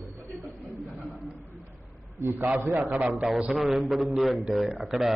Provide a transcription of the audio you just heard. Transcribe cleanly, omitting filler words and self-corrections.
ఈ కాఫీ అక్కడ అంత అవసరం ఏం పడింది అంటే అక్కడ.